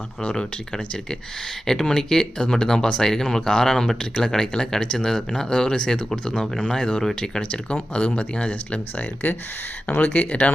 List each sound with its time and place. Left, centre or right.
0.2 s speech: left
1.6 s speech: centre
7.5 s speech: left